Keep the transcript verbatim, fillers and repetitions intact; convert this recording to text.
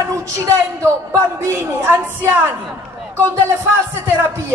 Uccidendo bambini, anziani, con delle false terapie.